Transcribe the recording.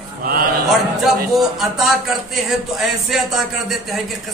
और जब वो अता करते हैं तो ऐसे अता कर देते हैं कि।